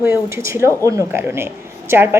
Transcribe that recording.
হয়ে উঠেছিল অন্য কারণে। চারপাশে।